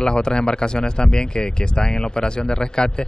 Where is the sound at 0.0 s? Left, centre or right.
Left.